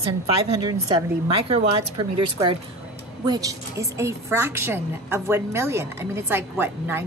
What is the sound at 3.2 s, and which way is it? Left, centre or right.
A woman's voice, centre.